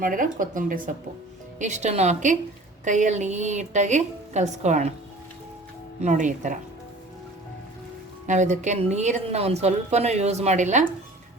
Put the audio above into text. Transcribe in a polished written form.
ಮಾಡಿರೋ ಕೊತ್ತಂಬರಿ ಸೊಪ್ಪು ಇಷ್ಟನ್ನು ಹಾಕಿ ಕೈಯಲ್ಲಿ ನೀಟಾಗಿ ಕಲಿಸ್ಕೊಳ್ಳೋಣ. ನೋಡಿ, ಈ ಥರ. ನಾವು ಇದಕ್ಕೆ ನೀರನ್ನು ಒಂದು ಸ್ವಲ್ಪನೂ ಯೂಸ್ ಮಾಡಿಲ್ಲ.